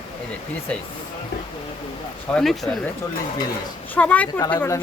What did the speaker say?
এই যে free size, সবাই পড়তে পারবে, 40-42। সবাই পড়তে পারবে।